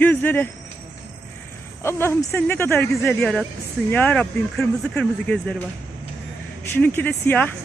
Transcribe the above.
Gözlere. Allah'ım sen ne kadar güzel yaratmışsın ya Rabbim. Kırmızı kırmızı gözleri var. Şununki de siyah.